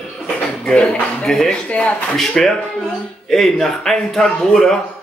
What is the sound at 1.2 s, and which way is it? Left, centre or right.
A man's voice, centre.